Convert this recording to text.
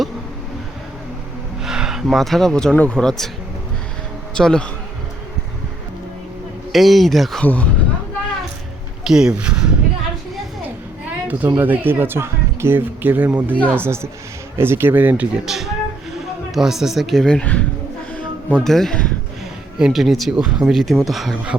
মাথাটা প্রচণ্ড ঘোরাচ্ছে। চলো, এই দেখো কেভ। তো তোমরা দেখতেই পাচ্ছ কেভের মধ্যে দিয়ে আস্তে আস্তে, এই যে কেভের এন্ট্রি গেট, তো আস্তে আস্তে কেভের মধ্যে এন্ট্রি নিচ্ছি। ও, আমি রীতিমতো।